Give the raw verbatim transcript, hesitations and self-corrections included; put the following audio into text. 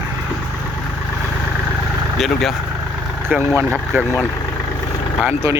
เดี๋ยวลูกเดี๋ยว เครื่องมวลครับ เครื่องมวล ผ่านตัวนี้.